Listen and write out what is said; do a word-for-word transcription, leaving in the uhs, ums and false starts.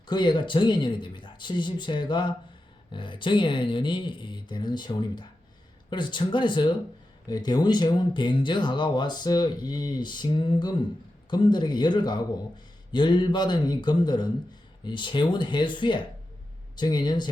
그 해가 정해년이 됩니다. 칠십 세가 정해년이 되는 세운입니다. 그래서 천간에서 대운세운 병정화가 와서 이 신금 금들에게 열을 가하고 열받은 이 금들은 이 세운 해수에 정해년.